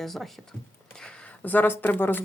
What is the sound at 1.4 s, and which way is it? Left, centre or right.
Speech, left.